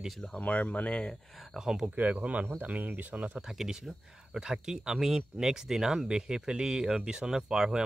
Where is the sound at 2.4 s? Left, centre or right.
Right.